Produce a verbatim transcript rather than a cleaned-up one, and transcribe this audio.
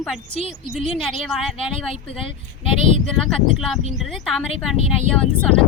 படித்து இதுலேயும் நிறைய வ வேலை வாய்ப்புகள், நிறைய இதெல்லாம் கற்றுக்கலாம் அப்படின்றது தாமரை பாண்டியன் ஐயா வந்து சொன்ன.